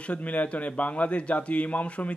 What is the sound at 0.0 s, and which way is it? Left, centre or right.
Speech, left.